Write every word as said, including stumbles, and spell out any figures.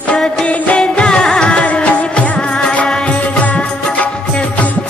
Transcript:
तो दिलदार उन्हें प्यार आएगा। कभी।